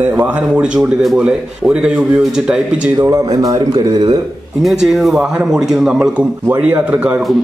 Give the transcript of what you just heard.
വാഹനം ഓടിച്ചുകൊണ്ട് ഇതേപോലെ ഒരു കൈ ഉപയോഗിച്ച് ടൈപ്പ് ചെയ്തോളാം എന്നാരും കരുതരുത്. ഇങ്ങനെ ചെയ്യുന്നത് വാഹനം ഓടിക്കുന്ന നമ്മൾക്കും വഴിയാത്രക്കാർക്കും.